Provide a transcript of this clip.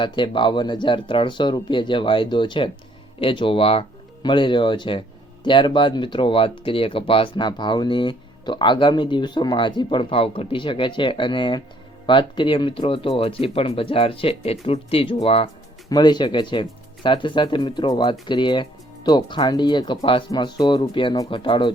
સાથે 52,300 રૂપિયા જે વાયદો છે એ જોવા મળી રહ્યો છે. ત્યારબાદ મિત્રો, વાત કરીએ કપાસના ભાવની, તો આગામી દિવસોમાં હજી પણ ભાવ ઘટી શકે છે અને વાત કરીએ મિત્રો, તો હજી પણ બજાર છે એ તૂટતી જોવા મળી શકે છે. સાથે સાથે મિત્રો, વાત કરીએ તો ખાંડીએ કપાસમાં 100 રૂપિયાનો ઘટાડો.